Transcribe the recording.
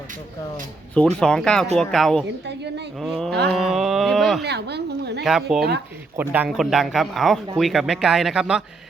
ตัวเก่า 029 ตัวเก่า เห็นแต่อยู่ใน โอ้ TikTok ได้เบิ่งแล้วเบิ่งมื้อใน ครับผม คนดังคนดังครับ เอาคุยกับแม่ไก่นะครับเนาะ